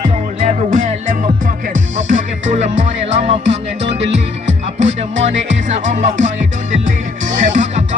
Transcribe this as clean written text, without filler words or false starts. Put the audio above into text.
Soul everywhere, let my pocket full of money, long my pocket don't delete. I put the money inside on my pocket, don't delete. Hey,